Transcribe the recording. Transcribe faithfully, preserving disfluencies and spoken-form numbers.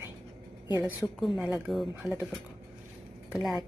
இதில் சுக்கு மிளகு எல்லாத்துக்கும் இருக்கும். பிளாக்.